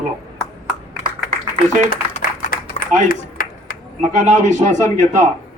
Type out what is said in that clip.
तशेंच आयज म्हाका नांव विश्वासान घेता.